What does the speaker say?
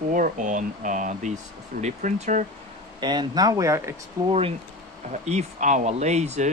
On this 3D printer, and now we are exploring if our laser.